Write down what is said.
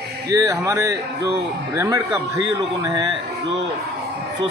ये हमारे जो रेमेड का भाई लोगों ने है जो।